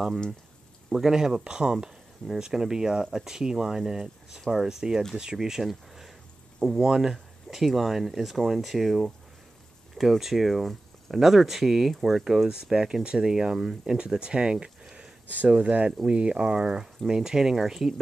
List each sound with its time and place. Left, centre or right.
0.8 s speech: centre
4.4 s speech: centre
4.6 s speech: centre
12.4 s speech: centre
15.4 s speech: right; by 17.9 s centre